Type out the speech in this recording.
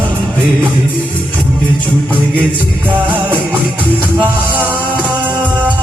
ছুটে ছুটে গেছি তাই। আহা।